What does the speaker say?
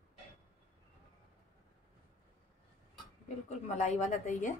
बिल्कुल मलाई वाला दही है।